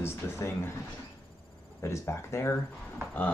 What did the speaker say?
Is the thing that is back there.